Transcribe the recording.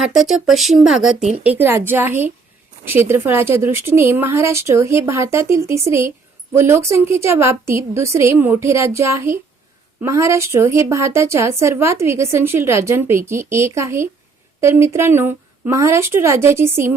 भारताच्या पश्चिम भागातील एक राज्य आहे. क्षेत्रफळाच्या दृष्टीने महाराष्ट्र हे भारतातील तिसरे व लोकसंख्येच्या बाबतीत दुसरे मोठे राज्य आहे. महाराष्ट्र हे भारताच्या सर्वात विकसनशील राज्यांपैकी एक आहे. तर मित्रांनो, महाराष्ट्र राज्याची सीमा.